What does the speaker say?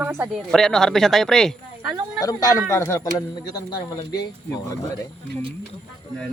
Pre, ano, harvest na tayo, pre. Talong na. Tanom-tanom ka na sa pala, nagtatanong-tanong ka lang di. Oh, nagpala.